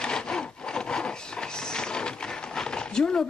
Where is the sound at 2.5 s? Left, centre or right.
Centre.